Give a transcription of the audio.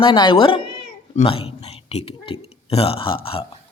नाही, नायवर नाही नाही. ठीक आहे, ठीक आहे. हां हां हां.